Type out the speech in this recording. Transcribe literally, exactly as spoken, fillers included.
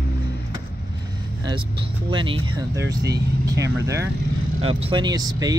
Has plenty, uh, there's the camera there, uh, plenty of space.